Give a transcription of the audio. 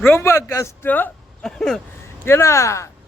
ரொம்ப கஷ்டம். ஏன்னா